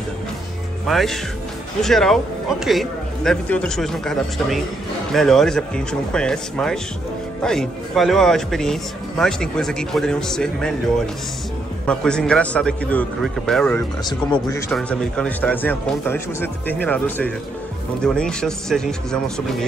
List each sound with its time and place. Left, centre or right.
0.8 s a man's voice: centre
11.8 s a man's voice: centre